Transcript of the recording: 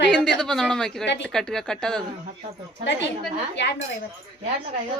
ಹಿಂದಿದ್ದು ಬಂದ ನೋಡಮ್ಮ ಆಕಿ ಕಟ್ಟದದು. 250. 250.